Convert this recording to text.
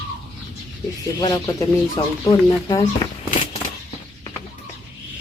รู้สึกว่าเราก็จะมีสองต้นนะคะ